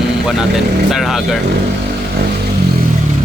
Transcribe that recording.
Buwan natin, tire hugger.